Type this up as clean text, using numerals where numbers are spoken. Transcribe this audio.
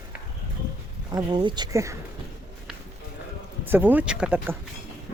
А вулички? Це вуличка така?